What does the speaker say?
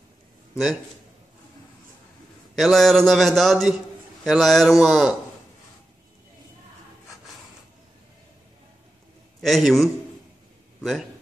Né? Ela era, na verdade, ela era uma R1, né?